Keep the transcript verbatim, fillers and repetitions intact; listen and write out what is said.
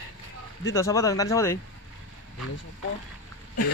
Ndi to sapa to? Tadi sapa to? Ini sopo?